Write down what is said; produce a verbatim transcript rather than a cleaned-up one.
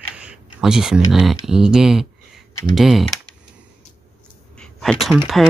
멋있습니다. 이게 근데 팔천팔백.